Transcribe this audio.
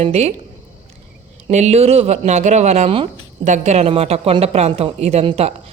అండి. నెల్లూరు నగరవనం దగ్గర అనమాట, కొండ ప్రాంతం ఇదంతా.